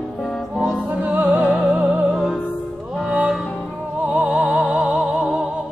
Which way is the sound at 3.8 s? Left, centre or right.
Centre.